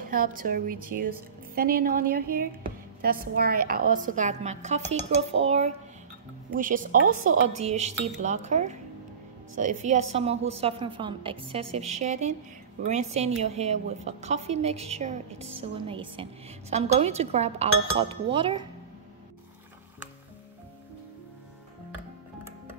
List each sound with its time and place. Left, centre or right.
0.0 s a woman's voice: right